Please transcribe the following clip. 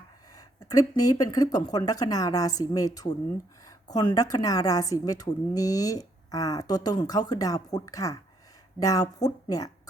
คลิปนี้เป็นคลิปของคนลัคนาราศีเมถุน คนลัคนาราศีเมถุนนี้ ตัวตนของเขาคือดาวพุธค่ะ ดาวพุธเนี่ย